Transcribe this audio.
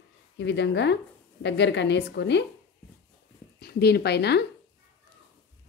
ఈ విధంగా దగ్గరకు అనేసుకొని దీనిపైన.